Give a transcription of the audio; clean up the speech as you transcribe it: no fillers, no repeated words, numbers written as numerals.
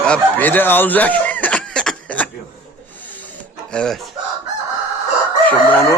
Ha, biri alacak. Evet. Şimdi onu